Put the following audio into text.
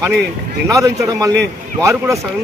అని నినాదించడం వల్లే వారు కూడా.